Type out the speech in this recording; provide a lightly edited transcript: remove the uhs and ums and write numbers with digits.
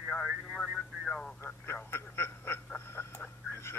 Ime me dio.